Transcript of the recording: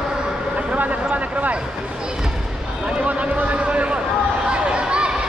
Накрывай, накрывай, накрывай. На него, на него, на него, на него.